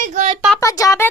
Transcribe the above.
পাপা যাবে।